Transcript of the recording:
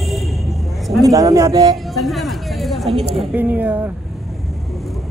Sangeeta ma'am यहाँ पे। Happy new year.